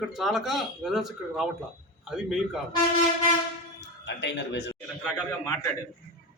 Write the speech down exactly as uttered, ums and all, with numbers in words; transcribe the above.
ఇక్కడ చాలక వెజల్స్ ఇక్కడికి రావట్లా, అది మెయిన్ కారణం. కంటైనర్ వెజల్ రకరకాలుగా మాట్లాడారు.